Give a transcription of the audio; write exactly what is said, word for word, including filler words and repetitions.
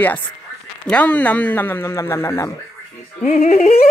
Yes. Yum, num, num, num, num, num, num, num, num.